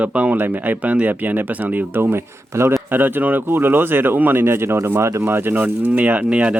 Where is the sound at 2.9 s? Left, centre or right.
Right.